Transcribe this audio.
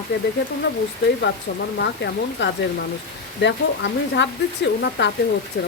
মাকে দেখে তোমরা বুঝতেই পারছো আমার মা কেমন কাজের মানুষ। দেখো আমি ঝাড় দিচ্ছি, ওনার তাতে হচ্ছে না।